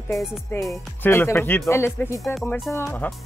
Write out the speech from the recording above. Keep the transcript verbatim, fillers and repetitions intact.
Que es este... Sí, el espejito. El espejito de conversador. Ajá.